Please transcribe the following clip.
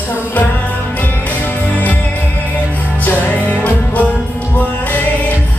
ทำแบบนี้ ใจมันหวั่นไหว